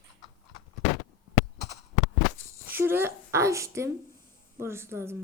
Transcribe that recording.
Şurayı açtım. Burası lazım.